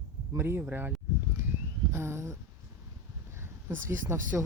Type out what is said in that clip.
Мрію в реальність. Звісно, всього.